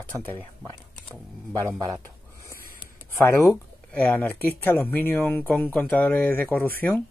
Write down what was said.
Bastante bien. Bueno, un balón barato. Farouk, anarquista, los Minions con contadores de corrupción.